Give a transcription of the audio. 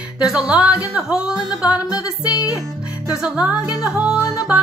There's a log in the hole in the bottom of the sea. There's a log in the hole in the bottom.